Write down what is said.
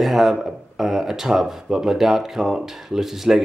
They have a tub, but my dad can't lift his leg.